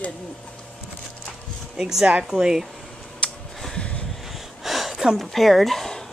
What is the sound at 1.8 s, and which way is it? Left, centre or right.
Speech, centre.